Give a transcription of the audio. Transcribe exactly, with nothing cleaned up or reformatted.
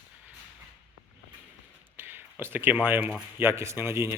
Ось такі маємо якісні надійні.